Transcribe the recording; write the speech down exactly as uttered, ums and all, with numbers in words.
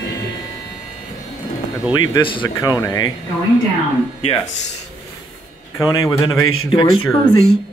I believe this is a Kone. Going down. Yes. Kone with innovation Doors fixtures. Closing.